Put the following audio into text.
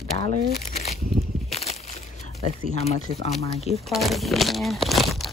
Let's see how much is on my gift card again.